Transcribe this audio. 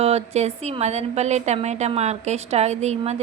వచ్చేసి మదనపల్లి టమాటా market stock దిగుమతి.